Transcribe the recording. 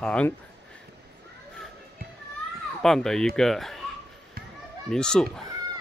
办的一个民宿。